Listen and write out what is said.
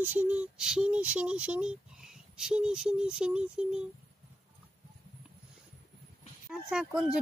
Sini, sini, sini, sini. Sini, sini, sini, sini. Sakon.